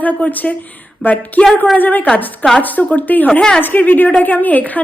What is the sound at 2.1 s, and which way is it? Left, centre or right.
Speech, left.